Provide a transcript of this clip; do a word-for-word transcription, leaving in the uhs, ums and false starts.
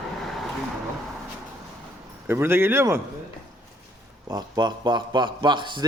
Öbürü de geliyor mu? Bak bak bak bak bak. Size.